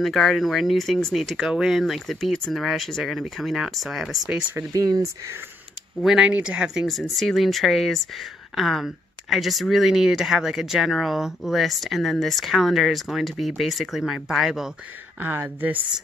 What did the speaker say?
The garden where new things need to go in, like the beets and the radishes are going to be coming out, so I have a space for the beans. When I need to have things in seedling trays, I just really needed to have like a general list, and then this calendar is going to be basically my Bible this